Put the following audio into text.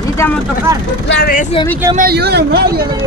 Sí te vamos a tocar. La vez y a mí que me ayuda nadie.